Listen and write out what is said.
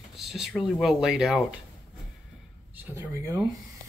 It's just really well laid out. So there we go.